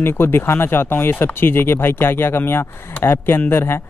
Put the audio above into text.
को दिखाना चाहता हूँ ये सब चीज़ें कि भाई क्या क्या कमियाँ ऐप के अंदर हैं।